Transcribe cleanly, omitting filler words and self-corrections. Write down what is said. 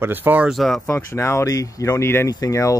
But as far as functionality, you don't need anything else.